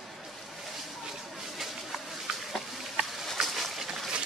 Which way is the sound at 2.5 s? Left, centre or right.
Centre.